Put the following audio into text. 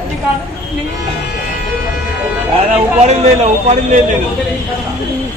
ના, ઉપાડી લઈ લે, ઉપાડી લઈ લે.